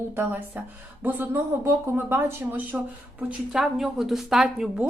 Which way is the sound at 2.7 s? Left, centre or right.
Centre.